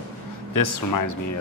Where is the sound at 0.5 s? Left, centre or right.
Left.